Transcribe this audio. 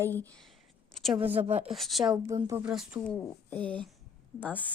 I chciałbym po prostu was.